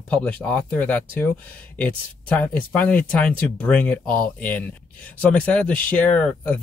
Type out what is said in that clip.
Published author, that too. It's time. It's finally time to bring it all in. So I'm excited to share.